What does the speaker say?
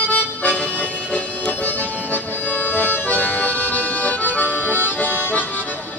(no speech)